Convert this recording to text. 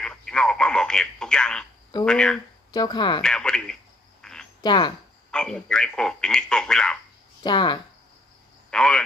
สิมาออกมาบอกเหตุทุกอย่าง โอ้ อันเนี้ย เจ้าค่ะ แล้วบ่ดี จ้า เฮาเอิ้นไหลโคกสิมีโชคมีลาภ จ้า เฮาเอิ้น